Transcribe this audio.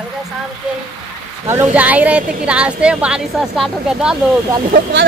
शाम के ही हम लोग जा ही रहे थे कि रास्ते में बारिश स्टार्ट हो गया ना, लोग।